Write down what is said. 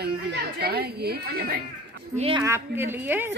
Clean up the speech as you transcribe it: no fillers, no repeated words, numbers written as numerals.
ये आपके लिए।